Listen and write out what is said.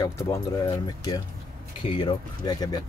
Autobahn där det är mycket köer och vägarbete.